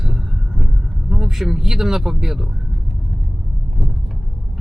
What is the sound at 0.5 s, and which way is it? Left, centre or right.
Vehicle, centre.